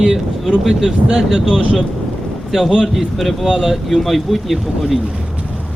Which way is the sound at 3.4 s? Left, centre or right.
Centre.